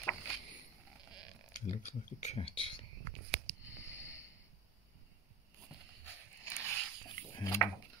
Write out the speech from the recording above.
It looks like a cat. And